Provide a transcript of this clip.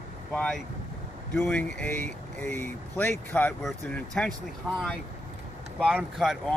By doing a plate cut where it's an intentionally high bottom cut.